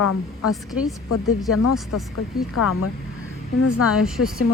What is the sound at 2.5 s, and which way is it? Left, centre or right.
A woman's voice, left.